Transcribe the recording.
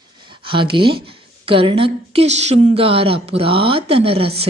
ಹಾಗೆ ಕರ್ಣಕ್ಕೆ ಶೃಂಗಾರ ಪುರಾತನರ.